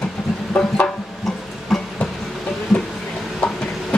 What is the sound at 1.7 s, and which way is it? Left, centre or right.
Train, centre.